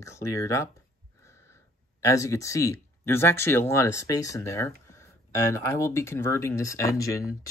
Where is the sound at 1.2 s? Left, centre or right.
Centre.